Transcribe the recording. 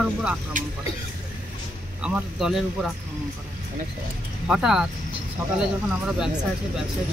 উপর আক্রমণ করা, আমার দলের উপর আক্রমণ করা। হঠাৎ সকালে যখন আমরা ব্যবসা আছে, ব্যবসায়।